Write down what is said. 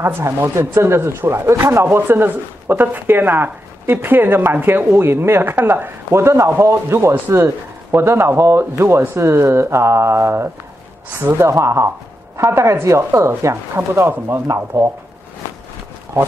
阿兹海默症真的是出来，我一看脑波真的是，我的天哪，一片的满天乌云，没有看到我的脑波。如果是我的脑波，如果是10的话哈，它大概只有2这样，看不到什么脑波。好。